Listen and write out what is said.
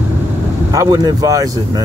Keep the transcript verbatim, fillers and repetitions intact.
I wouldn't advise it, man.